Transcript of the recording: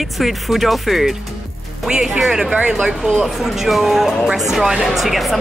Sweet Fuzhou food. We are here at a very local Fuzhou restaurant to get some